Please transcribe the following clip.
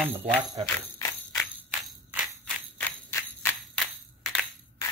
The black pepper.